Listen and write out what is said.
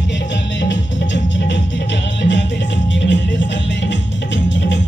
के चाले, छम छम करती चाल चाले, सबके मनड़े साले, छम छम।